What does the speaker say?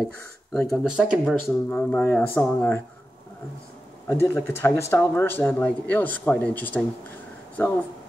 Like on the second verse of my song, I did like a Tyga style verse, and like it was quite interesting. So.